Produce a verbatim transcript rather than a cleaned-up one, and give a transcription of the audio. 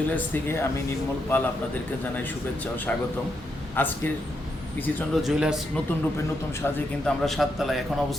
Jewellers থেকে আমি নির্মল পাল আপনাদেরকে জানাই শুভেচ্ছা ও স্বাগতম। আজকের পিসিচন্দ্র জুয়েলার্স নতুন রূপে নতুন সাজে কিন্তু আমরা সাততলায় এখন অবস্থান।